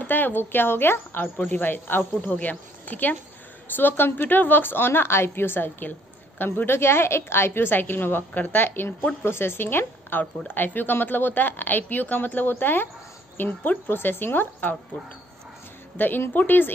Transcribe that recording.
है वो क्या हो गया, output device, output हो गया, ठीक है। So a computer works on a IPO cycle. Computer क्या है, एक आईपीओ साइकिल में वर्क करता है, input, processing and output. IPO का मतलब होता है, आईपीओ का मतलब होता है इनपुट, प्रोसेसिंग और output. The input is